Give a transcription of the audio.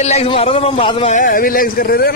Legs मारो तो हम बाद में आया, अभी लेग्स कर रहे थे।